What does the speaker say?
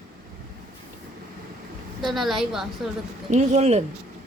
இதை லைவா சொல்றதுக்கு? நீ சொல்லு.